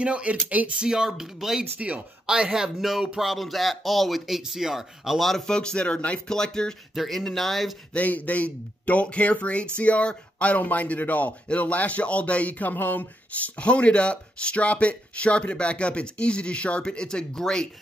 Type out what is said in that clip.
You know, it's 8CR blade steel. I have no problems at all with 8CR. A lot of folks that are knife collectors, they're into knives, they don't care for 8CR. I don't mind it at all. It'll last you all day. You come home, hone it up, strop it, sharpen it back up. It's easy to sharpen. It's a great